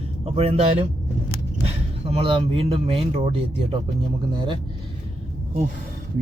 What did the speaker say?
അപ്പോഴെന്തായാലും നമ്മൾ വീണ്ടും മെയിൻ റോഡിൽ എത്തി കേട്ടോ. അപ്പോൾ ഇനി നമുക്ക് നേരെ.